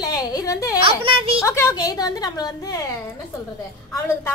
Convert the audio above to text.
இது வந்து okay okay, இது வந்து நம்ம வந்து என்ன சொல்றது, அவளுக்கு.